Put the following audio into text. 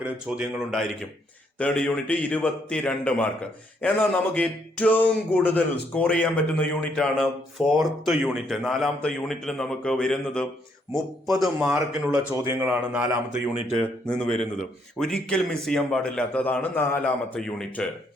ചോദ്യങ്ങൾ ഉണ്ടായിരിക്കും. Third unit 22 mark. എന്നാൽ നമുക്ക് ഏറ്റവും കൂടുതൽ സ്കോർ ചെയ്യാൻ പറ്റുന്ന യൂണിറ്റ് ആണ് ഫോർത്ത് യൂണിറ്റ്. നാലാമത്തെ യൂണിറ്റിൽ നമുക്ക് വരുന്നത് 30 മാർക്കിനുള്ള ചോദ്യങ്ങളാണ് നാലാമത്തെ യൂണിറ്റ് നിന്ന് വരുന്നത്. ഒരിക്കലും മിസ് ചെയ്യാൻ പാടില്ലാത്തതാണ് നാലാമത്തെ യൂണിറ്റ്.